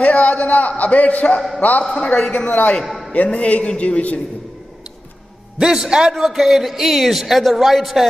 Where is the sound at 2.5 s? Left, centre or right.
Left.